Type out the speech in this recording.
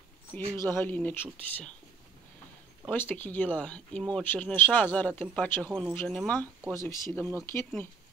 Їх взагалі не чутися. Ось такі діла. І мого черниша, а зараз тим паче гону вже нема, кози всі давно кітні.